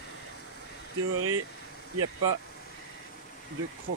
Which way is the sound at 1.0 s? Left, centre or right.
Right.